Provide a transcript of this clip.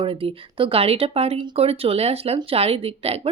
করে দিই। তো গাড়িটা পার্কিং করে চলে আসলাম চারিদিকটা একবার।